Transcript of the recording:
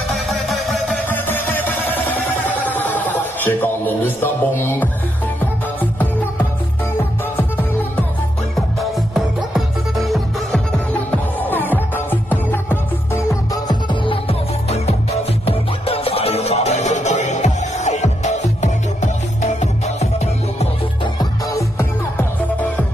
She call me Mr. Boom.